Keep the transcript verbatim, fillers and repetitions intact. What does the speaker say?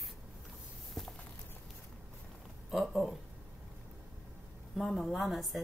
Uh-oh. Mama Llama says.